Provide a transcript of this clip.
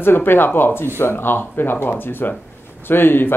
这个贝塔不好计算了哈，贝塔不好计算，所以反。